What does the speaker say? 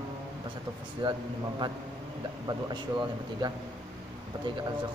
41 Fussilat, 54 42 Asy-Syura, 53 43.